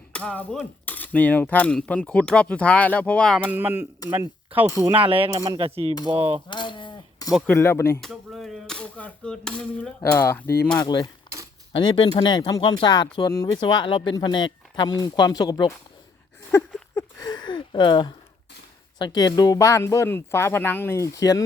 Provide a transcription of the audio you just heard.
ข้าบุญ นี่นะท่านเพิ่นขุดรอบสุดท้ายแล้วเพราะว่ามันเข้าสู่หน้าแล้งแล้วมันก็สิบ่ ใช่แน่ บ่ขึ้นแล้วบัดนี้ จบเลยโอกาสเกิดมันไม่มีแล้ว เออดีมากเลย อันนี้เป็นแผนกทำความสะอาดส่วนวิศวะเราเป็นแผนกทำความสกปรก เออ สังเกตดูบ้านเบิ้ลฝาผนังนี่เขียน